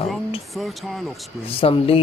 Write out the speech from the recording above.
Young, fertile offspring. Some